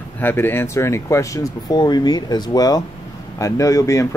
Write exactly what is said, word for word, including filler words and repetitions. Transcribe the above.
Happy to answer any questions before we meet as well. I know you'll be impressed.